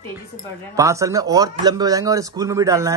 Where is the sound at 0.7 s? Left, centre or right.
Centre.